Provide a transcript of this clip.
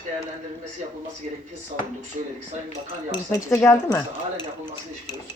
Değerlendirilmesi yapılması gerektiğini savunduk, söyledik. Sayın Bakan yapsa, Peçete geldi mi? Halen yapılmasını istiyoruz.